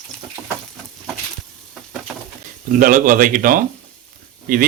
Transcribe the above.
இந்த அளவுக்கு வதக்கிட்டோம். இதே.